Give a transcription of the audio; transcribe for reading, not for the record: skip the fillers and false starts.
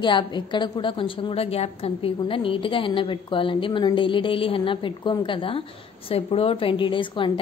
Gap ఎక్కడ కూడా కొంచెం కూడా గ్యాప్ కనిపించకుండా నీట్గా హెన్న పెట్టుకోవాలండి. మనం daily daily henna పెట్టుకోము కదా, సో ఎప్పుడో 20 డేస్కి వన్.